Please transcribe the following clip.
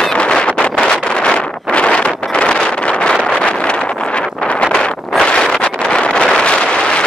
(no speech)